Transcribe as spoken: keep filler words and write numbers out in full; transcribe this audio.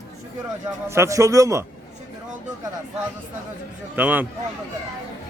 Şükür hocam. Allah Satış oluyor mu? Şükür olduğu kadar. Fazlasına gözümüz yok. Tamam. Olduğu kadar.